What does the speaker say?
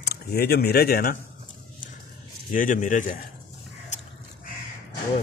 ये जो मिर्च है ना, ये जो मिर्च है।